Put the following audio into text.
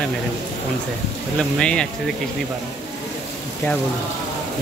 मेरे फ़ोन से, मतलब मैं अच्छे से खींच नहीं पा रहा हूँ, क्या बोलूँ।